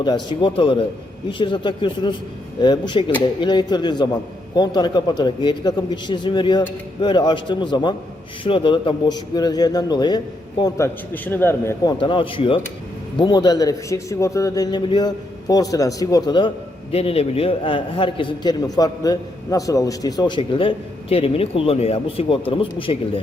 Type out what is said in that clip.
Model sigortaları içerisine takıyorsunuz. Bu şekilde ileri ittirdiğiniz zaman kontağını kapatarak elektrik akım geçişi izin veriyor. Böyle açtığımız zaman şurada zaten boşluk göreceğinden dolayı kontak çıkışını vermeye kontağını açıyor. Bu modellere fişek sigorta da denilebiliyor. Porselen sigorta da denilebiliyor. Yani herkesin terimi farklı. Nasıl alıştıysa o şekilde terimini kullanıyor. Yani bu sigortalarımız bu şekilde.